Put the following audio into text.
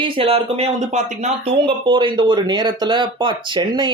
எல்லாருக்குமே வந்து பாத்தீங்கன்னா தூங்க போற இந்த ஒரு நேரத்துல சென்னை.